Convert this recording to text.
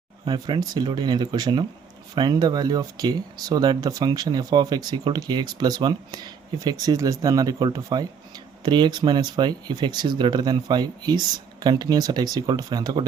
Hi friends, ಇಲ್ಲಿ ನೋಡಿ ಏನಿದೆ question. Find the value of k so that the function f of x equal to k x plus 1 if x is less than or equal to 5, 3x minus 5 if x is greater than 5 is continuous at x equal to 5 ಅಂತ ಕೊಟ್ಟಿದ್ದಾರೆ.